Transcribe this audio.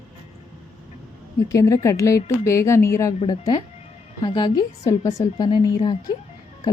ಏಕೆಂದರೆ ಕಡಲೆ ಹಿಟ್ಟು ಬೇಗ ನೀರಾಗಿಬಿಡುತ್ತೆ. ಹಾಗಾಗಿ ಸ್ವಲ್ಪ ಸ್ವಲ್ಪನೇ ನೀರು ಹಾಕಿ.